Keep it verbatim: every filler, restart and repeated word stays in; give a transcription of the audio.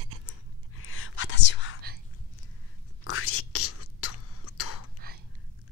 私は栗きんとんと。